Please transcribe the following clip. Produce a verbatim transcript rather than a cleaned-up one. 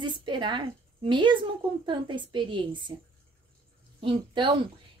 Desesperar, mesmo com tanta experiência. Então,